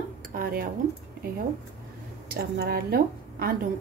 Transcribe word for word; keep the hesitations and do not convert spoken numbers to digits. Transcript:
ቃሪያውን ይኸው ጨምራለሁ። አንዱን።